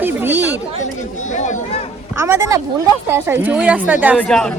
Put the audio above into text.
কি ভিড়! আমাদের না ভুল রাস্তায় আসা হয়েছে, ওই রাস্তায়।